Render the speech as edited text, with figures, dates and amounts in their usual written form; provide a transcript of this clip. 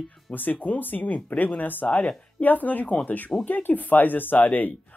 Você conseguiu um emprego nessa área? E afinal de contas, o que é que faz essa área aí?